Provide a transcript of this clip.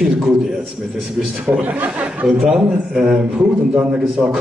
Feel good jetzt mit das Pistole. Und dann Hut und dann hat er gesagt,